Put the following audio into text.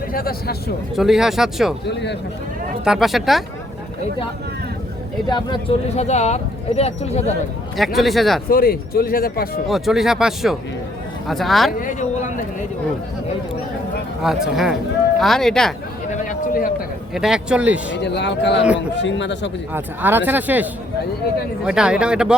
40,700। 40,700। 40,700। তার পাশেরটা? এটা আপনার 40,000, এটা 41,000 হয়। 41,000। সরি, 40,500। ও, 40,500। আচ্ছা, আর? এই যে ওলান দেখেন, এই যে ওলান, এই যে ওলান। আচ্ছা, হ্যাঁ, আর এটা? এটা ভাই 41,000 টাকা। এটা 41। এই যে লাল কালার রং, শিং মাথা সব কিছু। আচ্ছা, আর আছে না শেষ? আর এইটা নিচে। ওইটা এটা।